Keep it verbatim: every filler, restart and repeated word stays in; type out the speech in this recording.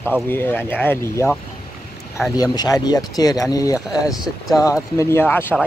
يعني عالية عالية، مش عالية كتير، يعني ستة ثمانية عشرة.